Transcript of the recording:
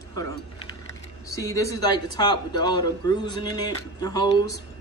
Hold on. See, this is like the top with all the grooves in it and holes.